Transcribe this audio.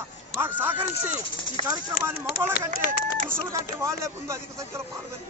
మాకు సహకరించి ఈ కార్యక్రమాన్ని మగవాళ్ళ కంటే పురుషుల కంటే వాళ్లే ముందు అధిక సంఖ్యలో పాల్గొని.